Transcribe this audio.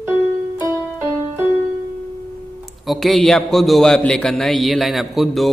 okay, ये आपको दो बार प्ले करना है, ये लाइन आपको दो